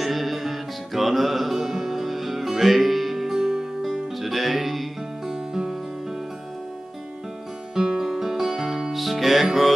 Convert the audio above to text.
It's gonna rain today. Scarecrow.